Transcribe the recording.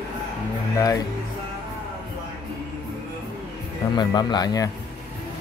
Đây. Mình bấm lại nha.